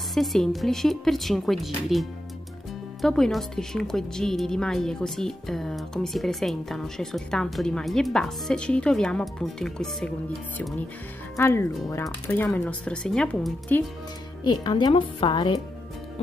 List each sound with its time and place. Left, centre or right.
0.1 s speech: centre
11.3 s speech: centre
14.4 s a woman's voice: centre